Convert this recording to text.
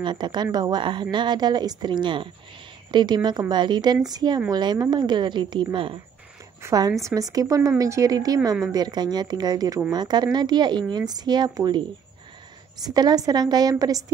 Mengatakan bahwa Ahna adalah istrinya. Ridhima kembali dan Sia mulai memanggil Ridhima. Vance meskipun membenci Ridhima membiarkannya tinggal di rumah karena dia ingin Sia pulih. Setelah serangkaian peristiwa.